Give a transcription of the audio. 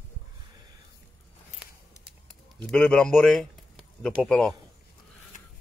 Zbyly brambory do popela.